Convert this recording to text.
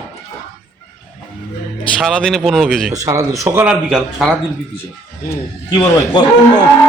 সারাদিনে 15 কেজি? সারাদিন, সকাল আর বিকাল, সারাদিন দিতেছে। কি বলবো ভাই?